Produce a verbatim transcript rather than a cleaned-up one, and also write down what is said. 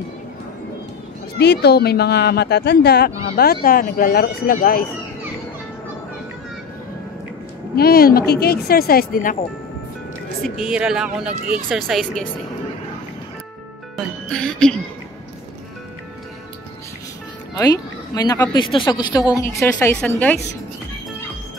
Tapos dito, may mga matatanda, mga bata, naglalaro sila guys. Ngayon, makiki-exercise din ako. Kasi bihira lang ako nag-exercise guys eh. Ay, may nakapwesto sa gusto kong exercisean guys.